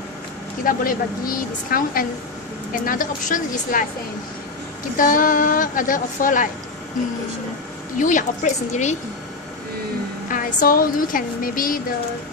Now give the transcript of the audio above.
Kita boleh bagi discount, and another option is like kita ada offer like you yang operate sendiri. So you can maybe the.